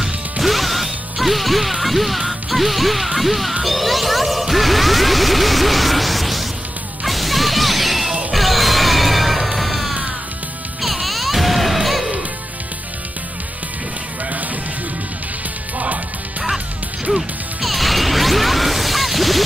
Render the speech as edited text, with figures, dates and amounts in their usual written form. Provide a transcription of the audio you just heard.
(no speech)